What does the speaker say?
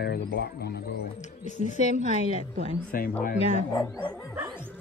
Are the block gonna go? It's the same height that one. Same height as that one?